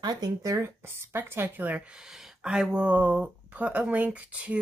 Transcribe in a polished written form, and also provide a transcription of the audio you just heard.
I think they're spectacular. I will put a link to